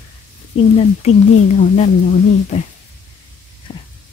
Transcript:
ติ้งนั่นติ้งนี่ เงานั่นเงานี่ไปค่ะ